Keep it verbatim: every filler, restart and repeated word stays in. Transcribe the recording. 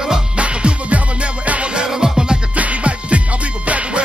Knock 'em to the ground and never ever let 'em up. But like a tricky bike kick, I'll be prepared to wear.